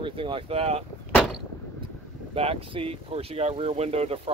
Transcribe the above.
Everything like that. Back seat, of course, you got rear window defrost.